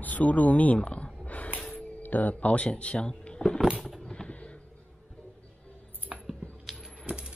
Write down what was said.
输入密码的保险箱。